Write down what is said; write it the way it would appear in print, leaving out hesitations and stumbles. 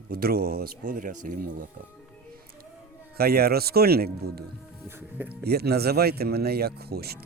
У другого господаря собі молока. Хай я розкольник буду, називайте мене як хочете.